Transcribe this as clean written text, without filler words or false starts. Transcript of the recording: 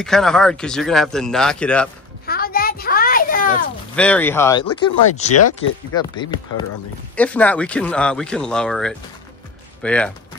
Kind of hard because you're going to have to knock it up. How that high though? That's very high. Look at my jacket. You got baby powder on me. If not, we can lower it. But yeah.